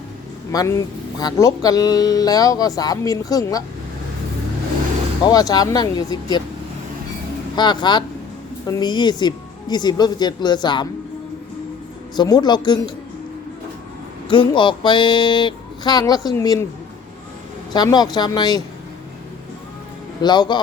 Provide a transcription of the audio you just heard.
มันหักลบกันแล้วก็3 มิลครึ่งละ เพราะว่าชามนั่งอยู่17ผ้าคลัตช์มันมี20 20ลบ17เหลือ3สมมุติเรากึงออกไปข้างละครึ่งมิล ชามนอกชามใน เราก็